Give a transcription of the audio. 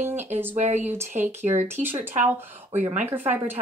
Is where you take your t-shirt towel or your microfiber towel.